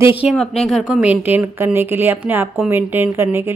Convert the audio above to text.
देखिए, हम अपने घर को मेंटेन करने के लिए, अपने आप को मेंटेन करने के